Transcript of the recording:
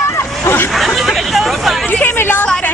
You came in last.